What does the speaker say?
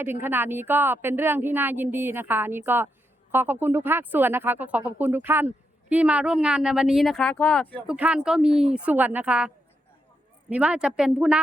ถึงขนาดนี้ก็เป็นเรื่องที่น่ายินดีนะคะนี่ก็ขอขอบคุณทุกภาคส่วนนะคะ ก็ขอขอบคุณทุกท่านที่มาร่วมงานในวันนี้นะคะ ก็ทุกท่านก็มีส่วนนะคะ ไม่ว่าจะเป็นผู้นำ